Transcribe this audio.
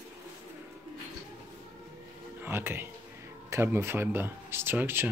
Okay, carbon fiber structure.